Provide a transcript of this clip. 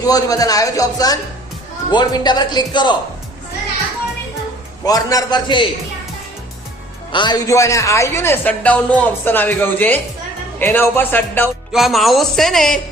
જુઓ છો, બધાને આવ્યો છે ઓપ્શન. ગોળ મીંડા પર ક્લિક કરો. કોર્નર પર છે. હા, આવ્યું. જો, એને આવી ગયું ને, શટડાઉન નું ઓપ્શન આવી ગયું છે. એના ઉપર શટડાઉન. જો આ માઉસ છે ને.